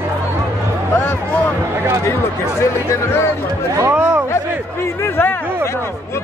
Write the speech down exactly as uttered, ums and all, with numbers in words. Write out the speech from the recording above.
Last one. I got he looking silly than the motherfucker. Oh, shit. Beating his ass. Good, bro.